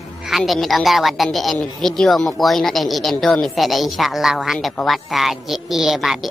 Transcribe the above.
Hande miɗo ngara waddande en vidéo mo ɓoynoɗen eɗen doomi seeɗa inchallahu. Hande ko watta jeɗɗire ma.